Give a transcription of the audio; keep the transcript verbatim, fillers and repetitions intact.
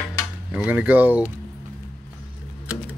And we're gonna go.